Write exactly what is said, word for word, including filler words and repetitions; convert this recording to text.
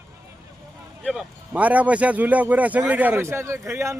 माऱ्या बशा, झुल्या गुऱ्या सगळी गॅरंटी. घरी आणून.